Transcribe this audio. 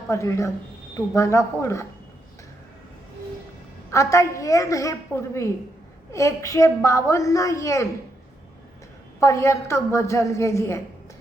परिणाम तुम्हाला होणार. आता येन हे पूर्वी 152 येन पर्यंत मजल गेली आहे.